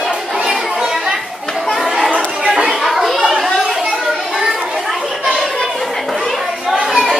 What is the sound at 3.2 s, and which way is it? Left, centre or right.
Chatter, centre.